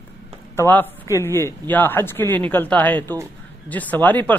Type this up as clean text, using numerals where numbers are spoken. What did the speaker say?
तवाफ़ के लिए या हज के लिए निकलता है तो जिस सवारी पर।